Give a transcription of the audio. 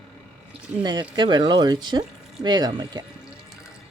നികക്കെ വെള്ളം ഒഴിച്ച് വേകാൻ വയ്ക്കാം.